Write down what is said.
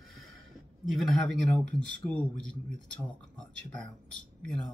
Even having an open school, we didn't really talk much about, you know,